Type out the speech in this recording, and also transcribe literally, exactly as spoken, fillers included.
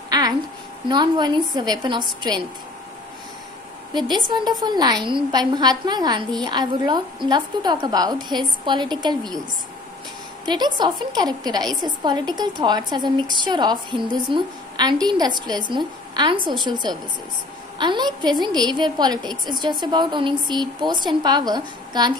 And non-violence is a weapon of strength. With this wonderful line by Mahatma Gandhi, I would lo- love to talk about his political views. Critics often characterize his political thoughts as a mixture of Hinduism, anti-industrialism, and social services. Unlike present day, where politics is just about owning seat, post and power, Gandhi